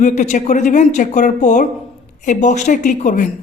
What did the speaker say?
একটা চেক করে দিবেন। চেক করার পর এই বক্সটায় ক্লিক করবেন।